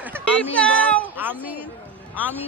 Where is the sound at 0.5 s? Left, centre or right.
Centre.